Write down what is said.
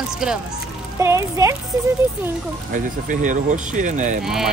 Quantos gramas? 365. Mas esse é Ferrero Rocher, né? É.